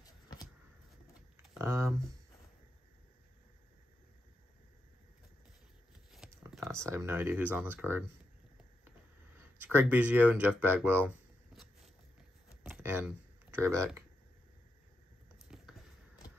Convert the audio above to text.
I have no idea who's on this card. It's Craig Biggio and Jeff Bagwell and Drabek.